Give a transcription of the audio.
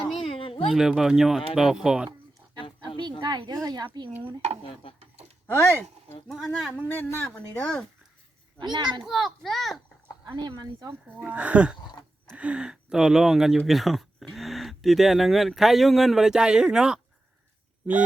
ยังเหลือบ่าวยอด บ่าวขอด เอาปิ้งไก่เด้อ อย่าเอาปิ้งหมูเด้อ เฮ้ย มึงเอาน้ำ มึงเน้นน้ำอันนี้เด้อ เอาน้ำมัน โคกเด้อ อันนี้มันสองขวด ต่อรองกันอยู่พี่น้อง ที่แท้นะเงิน ใครอยู่เงินบ่ได้จ่ายเองเนาะ มี